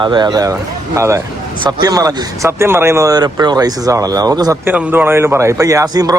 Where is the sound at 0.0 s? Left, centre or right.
Centre.